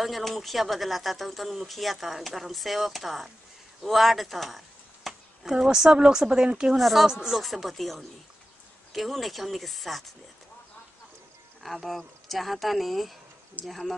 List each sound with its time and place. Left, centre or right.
0.0 s speech: centre
3.8 s a sound: centre
5.7 s speech: centre
6.8 s speech: centre
7.1 s speech: centre
7.4 s speech: centre
11.6 s speech: centre